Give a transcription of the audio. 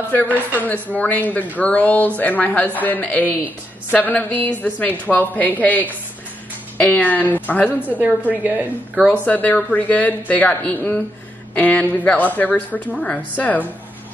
Leftovers from this morning, the girls and my husband ate 7 of these. This made 12 pancakes, and my husband said they were pretty good. Girls said they were pretty good. They got eaten, and we've got leftovers for tomorrow. So.